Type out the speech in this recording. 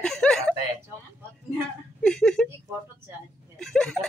Iki gotot ya.